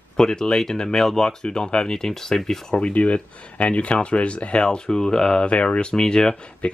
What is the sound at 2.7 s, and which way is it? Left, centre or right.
Speech, left.